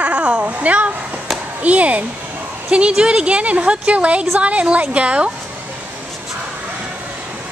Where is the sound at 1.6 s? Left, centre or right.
Right.